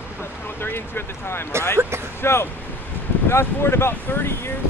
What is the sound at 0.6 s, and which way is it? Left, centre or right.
Speech, left.